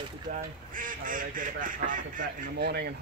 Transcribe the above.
Day. They get about half of that in the morning and